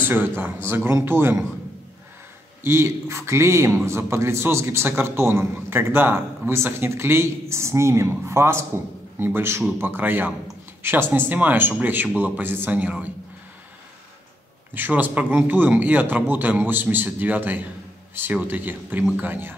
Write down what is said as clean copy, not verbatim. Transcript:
Все это загрунтуем и вклеим заподлицо с гипсокартоном. Когда высохнет клей, снимем фаску небольшую по краям. Сейчас не снимаю, чтобы легче было позиционировать. Еще раз прогрунтуем и отработаем 89-й все вот эти примыкания.